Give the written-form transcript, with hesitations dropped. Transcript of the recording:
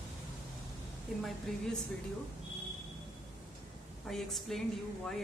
In my previous video, I explained you why